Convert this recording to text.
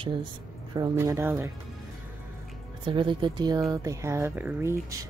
For only $1. It's a really good deal. They have Reach.